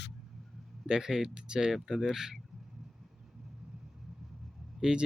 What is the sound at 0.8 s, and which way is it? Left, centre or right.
Speech, centre.